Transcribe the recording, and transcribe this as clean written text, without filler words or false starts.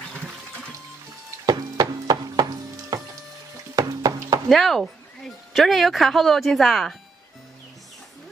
No，这天又看好多斤噻？